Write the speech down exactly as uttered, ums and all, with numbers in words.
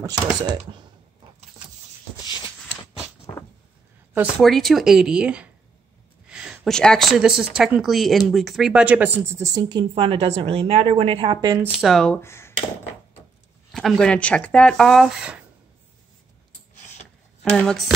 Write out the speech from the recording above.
Much was it? It was forty-two eighty, which actually this is technically in week three budget, but since it's a sinking fund, it doesn't really matter when it happens. So I'm gonna check that off. And then let's